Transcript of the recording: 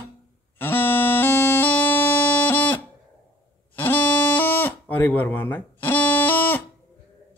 और एक बार मारना है।